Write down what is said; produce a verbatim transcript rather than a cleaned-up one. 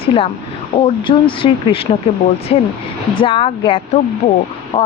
ছিলাম অর্জুন শ্রীকৃষ্ণকে বলছেন, যা জ্ঞাতব্য।